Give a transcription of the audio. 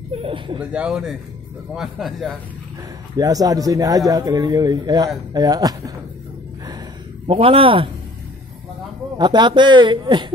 Udah jauh nih. Udah kemana aja? Biasa di sini aja keliling-keliling. Ya, ya. Mau kemana? Hati-hati.